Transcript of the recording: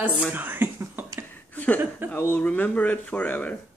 I will remember it forever.